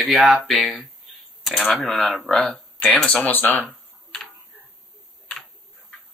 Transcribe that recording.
If you hop in. Damn, I be running out of breath. Damn, it's almost done.